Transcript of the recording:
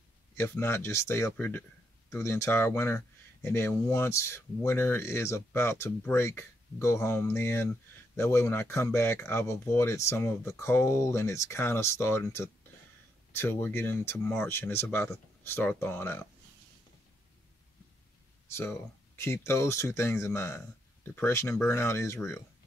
If not, just stay up here through the entire winter. And then once winter is about to break, go home then. That way when I come back, I've avoided some of the cold, and it's kind of starting to till we're getting into March and it's about to start thawing out. So keep those two things in mind. Depression and burnout is real.